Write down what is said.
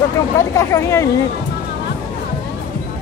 Tem um pé de cachorrinho aí.